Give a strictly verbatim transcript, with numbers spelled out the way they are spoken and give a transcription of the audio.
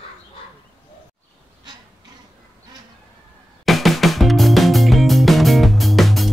(no speech)